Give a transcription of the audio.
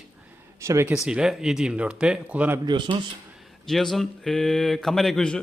şebekesiyle 7/24'te kullanabiliyorsunuz. Cihazın kamera gözü.